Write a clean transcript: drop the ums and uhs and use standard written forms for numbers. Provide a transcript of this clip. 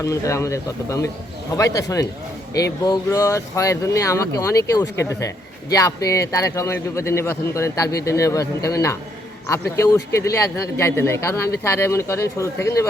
সম্মান করা আমাদের কর্তব্য। আমি সবাই তো শোনেন, এই বগুড়া ছয়ের জন্য আমাকে অনেকে উস্কে দিতেছে যে আপনি তারেক রহমানের বিরুদ্ধে নির্বাচন করেন, তার বিরুদ্ধে নির্বাচন করেন না। আপনি কেউ উস্কে দিলে একজনকে যাইতে নাই, কারণ আমি স্যার মনে করেন শুরু থেকে নির্বাচন।